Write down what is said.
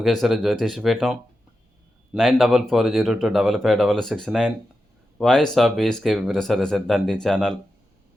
Yogeshwara Jyotishpeetham, 9440255669, voice of BSK Prasad Siddhanti channel.